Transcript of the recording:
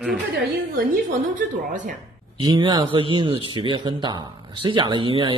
就这点银子，你说能值多少钱？银元和银子区别很大，谁家的银元也。